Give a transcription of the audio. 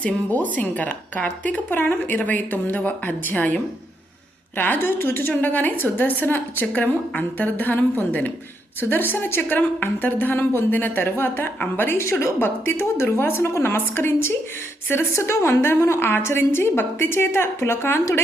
శంభో శంకర. కార్తీక పురాణం 29వ అధ్యాయం. రాజు చూచుచుండగానే సుదర్శన చక్రము అంతర్ధానం పొందెను. సుదర్శన చక్రం అంతర్ధానం పొందిన తరువాత అంబరీషుడు భక్తితో దుర్వాసునకు నమస్కరించి శిరస్సుతో వందనమును ఆచరించి భక్తి చేత పులకాంతుడై.